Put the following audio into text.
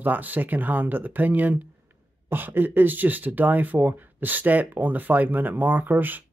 That second hand at the pinion, oh, it's just to die for. The step on the 5-minute markers.